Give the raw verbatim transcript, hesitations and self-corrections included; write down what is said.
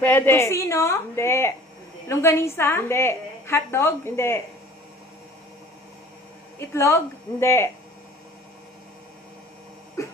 Pwede. Tocino? Hindi. Longganisa? Hindi. Hotdog? Hindi. Itlog? Hindi.